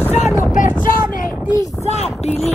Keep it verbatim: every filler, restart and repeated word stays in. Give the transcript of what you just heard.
Sono persone disabili.